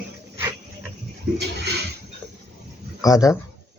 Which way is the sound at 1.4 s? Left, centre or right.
Right.